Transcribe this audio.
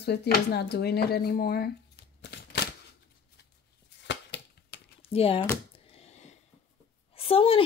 With you is not doing it anymore. Yeah. Someone